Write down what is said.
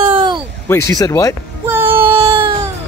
Wait, she said what? Whoa!